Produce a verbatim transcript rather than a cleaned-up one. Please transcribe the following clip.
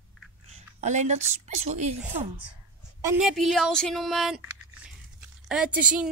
Alleen dat is best wel irritant. En hebben jullie al zin om uh, uh, te zien?